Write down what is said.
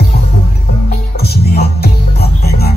Kesenian Bantengan.